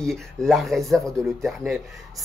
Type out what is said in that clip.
La réserve de l'Éternel.